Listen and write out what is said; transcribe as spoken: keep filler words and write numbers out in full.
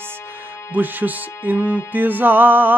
بہٕ چھُس انتظار۔